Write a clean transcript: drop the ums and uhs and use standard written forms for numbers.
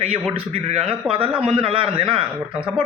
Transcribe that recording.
கையை போட்டு சுற்றிட்டு இருக்காங்க. இப்போ அதெல்லாம் வந்து நல்லா இருந்தது. ஏன்னா ஒருத்தவங்க சப்போர்ட்.